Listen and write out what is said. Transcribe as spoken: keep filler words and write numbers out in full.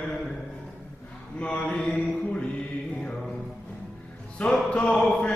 Malinculia sotto.